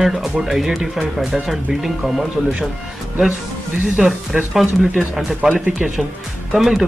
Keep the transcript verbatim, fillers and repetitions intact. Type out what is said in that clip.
About identifying patterns and building common solutions. Thus, this is the responsibilities and the qualification. Coming to